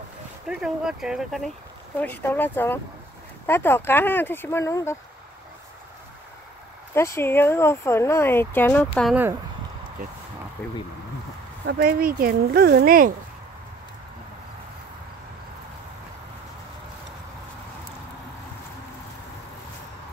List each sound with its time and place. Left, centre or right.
0.5 s speech: centre
6.9 s speech: centre
9.1 s speech: centre
11.6 s speech: right